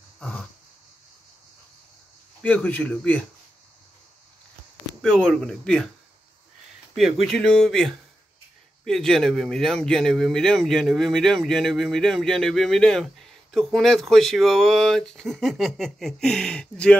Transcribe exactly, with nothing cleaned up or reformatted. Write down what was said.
آها. بیا کوچولو، بیا. بیا قربونت، بیا. بیا کوچولو، بیا. بیا جانو بمیرم، جانو بمیرم، جانو بمیرم، جانو بمیرم، جانو بمیرم. تو خونت خوشی بابا. جان.